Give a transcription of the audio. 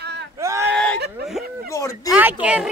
¡Ay, gordito! ¡Ay, qué